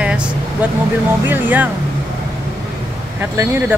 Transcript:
Buat mobil-mobil yang headlampnya udah.